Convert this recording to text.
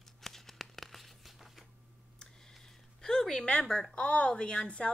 Pooh remembered all the